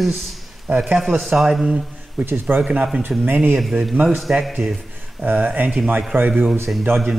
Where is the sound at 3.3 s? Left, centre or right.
Right.